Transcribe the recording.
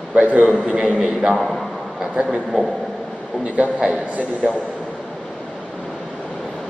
Vậy thường thì ngày nghỉ đó các linh mục cũng như các thầy sẽ đi đâu?